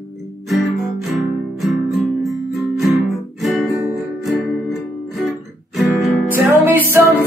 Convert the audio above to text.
Tell me something.